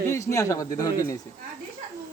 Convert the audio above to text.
Dish নিয়ে আসা বাদ দিয়ে দেখো কি নিয়েছে।